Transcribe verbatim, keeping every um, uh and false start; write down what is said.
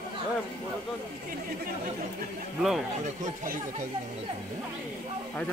Blow.